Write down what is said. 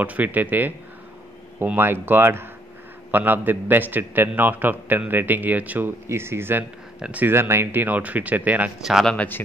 Outfit అయితే oh my god, one of the best 10 out of 10 rating ఇవ్వచ్చు. ఈ season 19 outfits అయితే నాకు చాలా నచ్చింది.